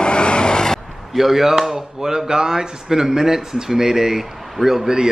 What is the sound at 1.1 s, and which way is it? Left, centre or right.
Speech, centre.